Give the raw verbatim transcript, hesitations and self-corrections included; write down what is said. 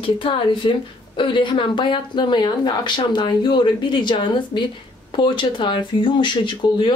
Tarifim öyle hemen bayatlamayan ve akşamdan yoğurabileceğiniz bir poğaça tarifi, yumuşacık oluyor.